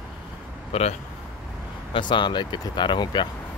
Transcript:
پر اسان الائي ڪٿي ٿا رهون پيا.